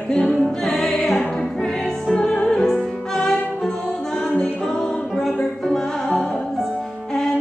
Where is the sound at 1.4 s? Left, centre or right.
Centre.